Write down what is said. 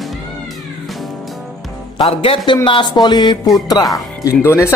Target Timnas Voli Putra Indonesia.